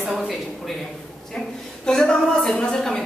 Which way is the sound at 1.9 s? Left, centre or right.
Centre.